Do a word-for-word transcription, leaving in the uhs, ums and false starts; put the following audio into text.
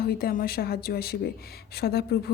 হইতে আমার সাহায্য আসিবে? সদাপ্রভু।